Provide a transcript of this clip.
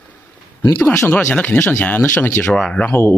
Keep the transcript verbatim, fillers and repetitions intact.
你不管剩多少钱，他肯定剩钱，能剩个几十万。然后。